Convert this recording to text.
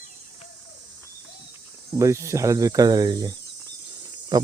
बरीचशी हालत बेकार झाली त्याची.